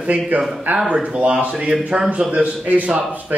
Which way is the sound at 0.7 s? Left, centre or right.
Right.